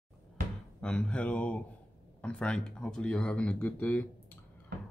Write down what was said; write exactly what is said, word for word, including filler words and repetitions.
Um, hello, I'm Frank. Hopefully you're having a good day.